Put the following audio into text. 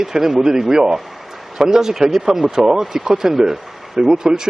되는 모델이고요. 전자식 계기판부터 D컷 핸들, 그리고 돌출